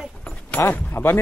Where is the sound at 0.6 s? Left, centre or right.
Left.